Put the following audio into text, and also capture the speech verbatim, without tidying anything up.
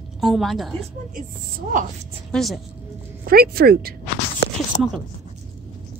Oh my god. This one is soft. What is it? Grapefruit. I can't smoke it.